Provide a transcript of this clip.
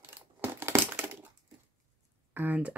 And